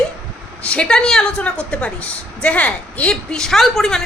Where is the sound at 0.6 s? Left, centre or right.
Centre.